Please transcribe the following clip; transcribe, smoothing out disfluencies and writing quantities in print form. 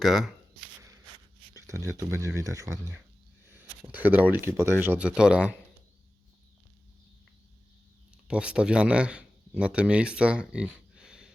Czy to gdzie tu będzie widać ładnie? Od hydrauliki bodajże od Zetora. Powstawiane na te miejsca i